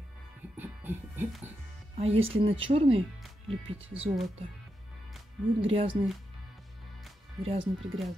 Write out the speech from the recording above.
А если на черный лепить золото, будет грязный, грязный-прегрязный.